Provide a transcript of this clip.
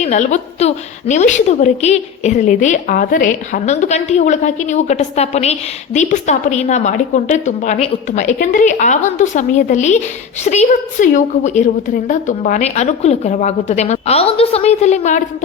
40 ನಿಮಿಷದವರೆಗೆ ಇರಲಿದೆ. ಆದರೆ 11 ಗಂಟೆಯ ಒಳಗಾಗಿ ನೀವು ಘಟಸ್ಥಾಪನೆ, ದೀಪಸ್ಥಾಪನೆಯನ್ನ ಮಾಡಿಕೊಂಡ್ರೆ ತುಂಬಾನೇ ಉತ್ತಮ. ಏಕೆಂದರೆ ಆ ಒಂದು ಸಮಯದಲ್ಲಿ ಶ್ರೀವತ್ಸ ಯೋಗವು ಇರುವುದರಿಂದ ತುಂಬಾನೇ ಅನುಕೂಲಕರವಾಗುತ್ತದೆ. ಆ ಒಂದು ಸಮಯದಲ್ಲಿ ಮಾಡಿದಂತಹ.